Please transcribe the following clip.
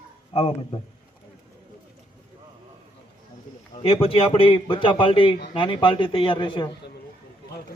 આવો અમિતભાઈ. એ પછી આપણી બચ્ચા પાર્ટી, નાની પાર્ટી તૈયાર રહેશે.